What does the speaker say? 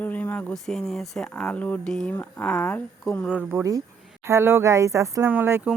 মা গুছিয়ে নিয়েছে আলু, ডিম আর কুমড়োর বড়ি। হ্যালো গাইস, আসসালামু আলাইকুম।